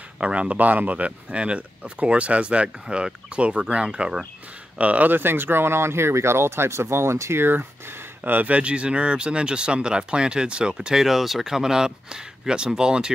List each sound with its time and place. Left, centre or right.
0.2 s speech: right
4.7 s speech: right
8.2 s speech: right; by 13.1 s centre